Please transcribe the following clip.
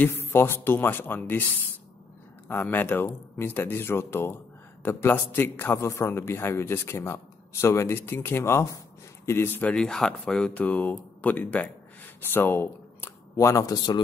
If force too much on this metal, means that this rotor, the plastic cover from the behind will just came up. So when this thing came off, it is very hard for you to put it back. So one of the solutions.